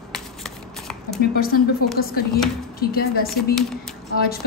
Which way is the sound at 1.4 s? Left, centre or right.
Left.